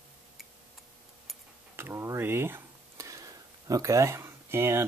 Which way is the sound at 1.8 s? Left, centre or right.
Right.